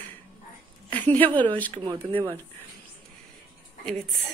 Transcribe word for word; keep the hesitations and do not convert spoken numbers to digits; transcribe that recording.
Ne var aşkım orada, ne var? Evet.